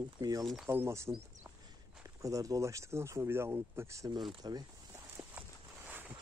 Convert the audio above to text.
Unutmayalım, kalmasın. Bu kadar dolaştıktan sonra bir daha unutmak istemiyorum tabi.